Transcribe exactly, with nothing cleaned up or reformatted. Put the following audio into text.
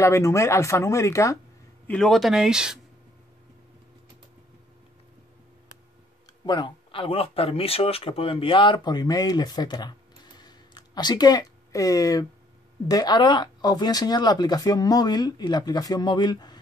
Clave alfanumérica, y luego tenéis, bueno, algunos permisos que puedo enviar por email, etcétera. Así que eh, de ahora os voy a enseñar la aplicación móvil, y la aplicación móvil.